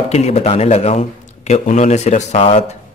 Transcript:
आपके लिए बताने लगा हूँ कि उन्होंने सिर्फ 7।